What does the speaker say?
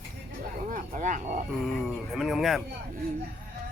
บ่งามก็ล้างออก ให้มันงามๆ